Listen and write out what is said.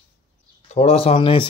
थोड़ा सा हमने इसे।